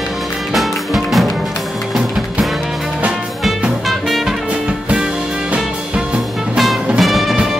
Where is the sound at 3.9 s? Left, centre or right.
Centre.